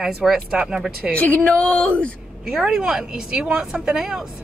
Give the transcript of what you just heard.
Guys, we're at stop number 2. Chicken nose. You already want, you want something else?